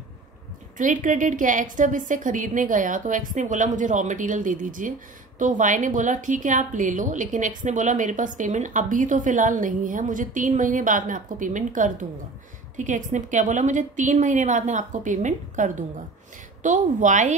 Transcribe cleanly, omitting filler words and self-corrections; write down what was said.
Trade credit क्या है, x जब इससे खरीदने गया तो एक्स ने बोला मुझे रॉ मटेरियल दे दीजिए, तो वाई ने बोला ठीक है आप ले लो, लेकिन एक्स ने बोला मेरे पास पेमेंट अभी तो फिलहाल नहीं है, मुझे 3 महीने बाद मैं आपको पेमेंट कर दूंगा। ठीक है, एक्स ने क्या बोला, मुझे 3 महीने बाद मैं आपको पेमेंट कर दूंगा। तो वाई